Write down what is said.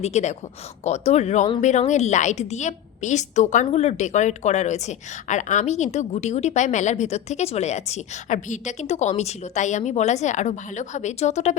এদিকে দেখো কত রং বেরঙের লাইট দিয়ে বেশ দোকানগুলো ডেকোরেট করা রয়েছে। আর আমি কিন্তু গুটি গুটি পায়ে মেলার ভেতর থেকে চলে যাচ্ছি। আর ভিড়টা কিন্তু কমই ছিল, তাই আমি বলা যায় আরও ভালোভাবে যতটা।